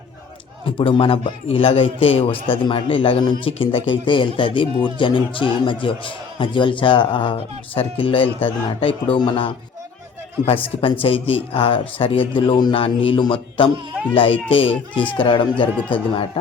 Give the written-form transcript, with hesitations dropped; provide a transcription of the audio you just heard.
ఇప్పుడు మన ఇలాగైతే వస్తుంది మాట. ఇలాగ నుంచి కిందకైతే వెళ్తుంది. బూర్జ నుంచి మధ్యవలస సర్కిల్లో వెళ్తుంది అన్నమాట. ఇప్పుడు మన బస్కి పంచాయతీ ఆ సరిహద్దులో ఉన్న నీళ్ళు మొత్తం ఇలా అయితే తీసుకురావడం జరుగుతుంది అన్నమాట.